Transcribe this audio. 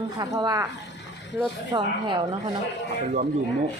ค่ะ เพราะว่ารถสองแถวเนาะค่ะเนาะ ไปรวมอยู่มุก